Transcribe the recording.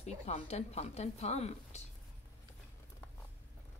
We pumped and pumped and pumped.